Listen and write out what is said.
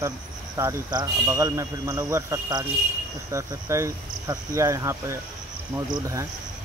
सत्तारी का, बगल में फिर मनोवर सत्तारी, इस तरह से कई हस्तियाँ यहाँ पे मौजूद हैं।